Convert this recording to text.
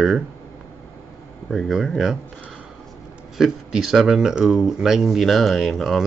Regular, yeah. 57,099 on